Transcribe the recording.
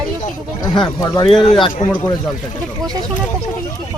হ্যাঁ, ঘর বাড়ির এক কোমর করে জল থাকে। প্রশাসনের পক্ষ থেকে কি?